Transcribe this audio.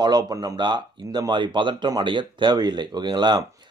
Follow பண்ணோம்னா இந்த மாதிரி பதற்றம் அடைய தேவையில்லை. ஓகேங்களா?